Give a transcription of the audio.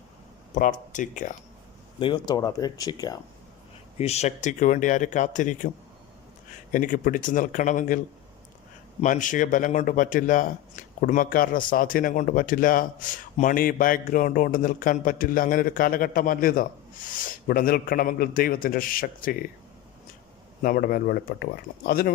പ്രാർത്ഥിക്കാം, ദൈവത്തോട് അപേക്ഷിക്കാം. ഈ ശക്തിക്ക് വേണ്ടി ആര് കാത്തിരിക്കും? എനിക്ക് പിടിച്ചു നിൽക്കണമെങ്കിൽ മാനുഷിക ബലം കൊണ്ട് പറ്റില്ല, കുടുംബക്കാരുടെ സ്വാധീനം കൊണ്ട് പറ്റില്ല, മണി ബാക്ക്ഗ്രൗണ്ട് കൊണ്ട് നിൽക്കാൻ പറ്റില്ല. അങ്ങനെ ഒരു കാലഘട്ടമല്ലിത്. ഇവിടെ നിൽക്കണമെങ്കിൽ ദൈവത്തിന്റെ ശക്തി നമ്മുടെ മേൽ വെളിപ്പെട്ട് വരണം. അതിനു.